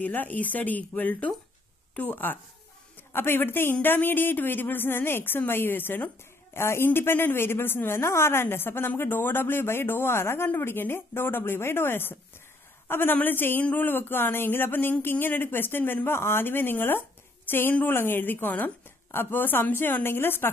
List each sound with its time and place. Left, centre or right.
0.0 s a woman's voice: left